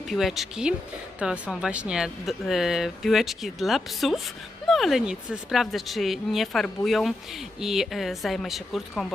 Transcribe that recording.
Piłeczki, to są właśnie piłeczki dla psów, no ale nic, sprawdzę, czy nie farbują i zajmę się kurtką, bo